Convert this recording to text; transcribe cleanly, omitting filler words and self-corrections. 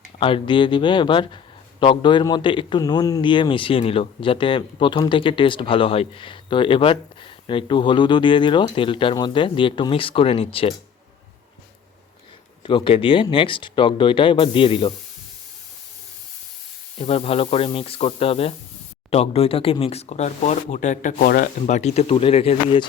আর দিয়ে দিবে এবার টক দইয়ের মধ্যে একটু নুন দিয়ে মিশিয়ে নিল, যাতে প্রথম থেকে টেস্ট ভালো হয়। তো এবার একটু হলুদও দিয়ে দিল তেলটার মধ্যে, দিয়ে একটু মিক্স করে নিচ্ছে। ওকে, দিয়ে নেক্সট টক দইটা এবার দিয়ে দিল। এবার ভালো করে মিক্স করতে হবে। টক দইটাকে মিক্স করার পর ওটা একটা কড়া বাটিতে তুলে রেখে দিয়েছে।